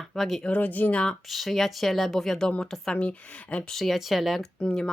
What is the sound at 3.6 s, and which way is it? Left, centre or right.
Speech, centre.